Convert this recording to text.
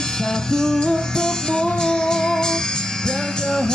Satu untukmu dan kau.